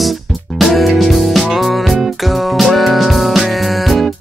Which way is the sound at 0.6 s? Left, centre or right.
Centre.